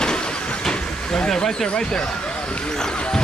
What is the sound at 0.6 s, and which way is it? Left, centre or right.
Speech, centre.